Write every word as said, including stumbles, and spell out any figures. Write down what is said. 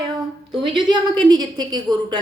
তুমি যদি আমাকে নিজের থেকে গরুটা।